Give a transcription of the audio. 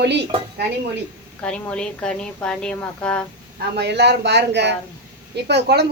மொழி கனிமொழி. கனிமொழி, கனி, பாண்டியம்மாக்கா. ஆமாம், எல்லாரும் பாருங்க. இப்போ குழம்பு.